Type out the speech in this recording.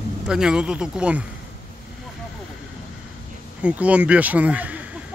Да не, ну тут уклон. Уклон бешеный.